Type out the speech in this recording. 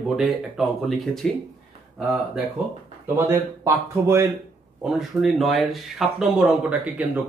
বোর্ডে একটা অঙ্ক লিখেছি, দেখো তোমাদের পাঠ্য বইয়ের অনুশীলনী 9-এর 7 নম্বর অঙ্কটাকে কেন্দ্র।